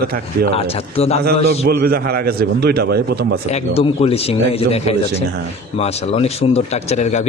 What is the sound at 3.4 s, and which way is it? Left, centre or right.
A man's voice, left.